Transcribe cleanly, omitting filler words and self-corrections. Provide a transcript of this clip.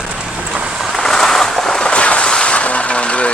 Ага, диви.